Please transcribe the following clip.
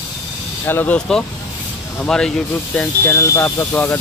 Hello दोस्तों, हमारे YouTube channel पर आपका स्वागत।